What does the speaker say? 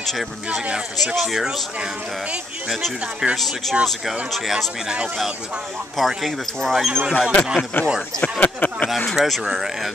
Chamber music now for 6 years, and met Judith Pearce 6 years ago, and she asked me to help out with parking. Before I knew it, I was on the board, and I'm treasurer. And